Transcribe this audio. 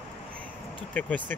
Tutte queste